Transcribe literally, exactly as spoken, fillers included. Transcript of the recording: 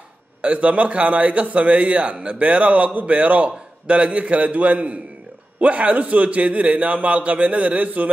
islamarkaana ay ka sameeyaan beero lagu beero dalagyo kala duwan. Waxaan u soo jeedinaynaa maalqabeennada reer.